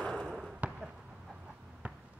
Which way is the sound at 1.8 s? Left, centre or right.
Centre.